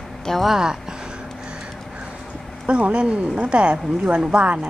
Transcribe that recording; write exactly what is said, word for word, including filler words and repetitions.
แต่ว่า เป็นของเล่นตั้งแต่ผมอยู่อนุบาลนะ